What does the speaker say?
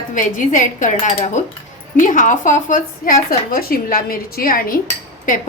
Veggies add करणार आहोत. मी half हाफच ह्या सर्व शिमला मिरची आणि पेपर.